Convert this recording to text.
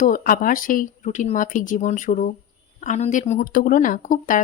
তো আবার সেই রুটিন মাফিক জীবন শুরু। আনন্দের মুহূর্তগুলো না খুব।